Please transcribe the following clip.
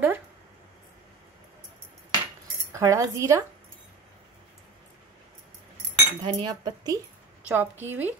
खड़ा जीरा, धनिया पत्ती चॉप की हुई।